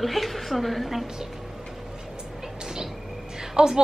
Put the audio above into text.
Labels on it. Thank you. Thank you. I was